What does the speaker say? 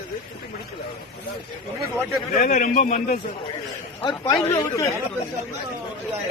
வேலை ரொம்ப மந்தம் சார். அவர்.